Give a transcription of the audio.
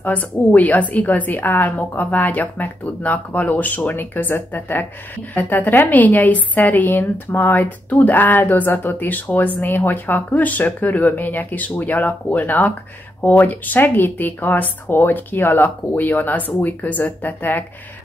Az új, az igazi álmok, a vágyak meg tudnak valósulni közöttetek. Tehát reményei szerint majd tud áldozatot is hozni, hogyha a külső körülmények is úgy alakulnak, hogy segítik azt, hogy kialakuljon az új közöttetek.